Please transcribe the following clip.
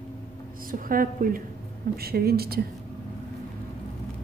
Сухая пыль. Вообще, видите?